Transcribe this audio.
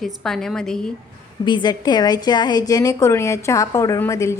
पाण्यामध्येही भिजत ठेवायचे आहे, जेणेकरून या चहा पावडरमधील.